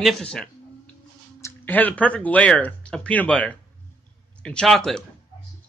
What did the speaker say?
Magnificent. It has a perfect layer of peanut butter and chocolate.